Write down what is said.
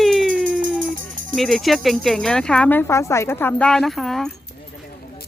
มีแต่เชือกเก่งๆเลยนะคะ แม่ฟ้าใสก็ทำได้นะคะ